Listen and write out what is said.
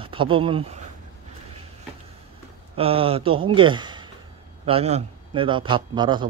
밥은 또 홍게 라면에다 밥 말아서.